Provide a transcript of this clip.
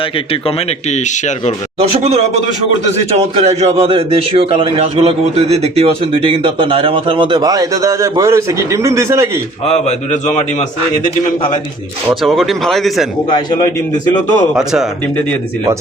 একটি কমেন্ট, একটি শেয়ার করবেন। দর্শক বন্ধুরা, প্রথমে শুরু করতেছি চমৎকার একজন আপনাদের দেশীয় কালারিং রাসগোল্লা কবুতর দিয়ে। দেখতেই পাচ্ছেন দুইটা কিন্তু আপনার নাইরা মাথার মধ্যে। ভাই, এতে দেখা যায় বয়ে রয়েছে, কি ডিম ডিম দিছে নাকি? হ্যাঁ ভাই, দুটো জমা ডিম আছে, এদের ডিম আমি ফালাই দিছি। আচ্ছা, ওকে ডিম ফালাই দিছেন? ওকে আইসালয় ডিম দিছিল তো। আচ্ছা। ডিমটা দিয়ে দিছিলাম।